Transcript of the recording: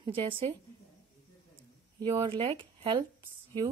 जैसे your leg helps you.